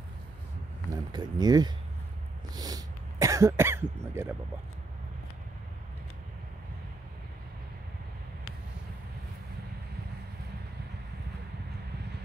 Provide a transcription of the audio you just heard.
Nem könnyű. Na gyere, baba.